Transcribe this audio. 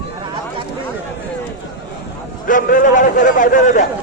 जमलेल्या गाड्या सर्व पाहिजे द्या.